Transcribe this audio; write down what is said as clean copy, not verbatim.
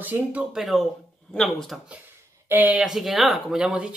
Siento, pero no me gusta. Así que nada, como ya hemos dicho.